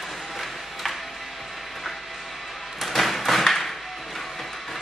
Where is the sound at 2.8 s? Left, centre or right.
Centre.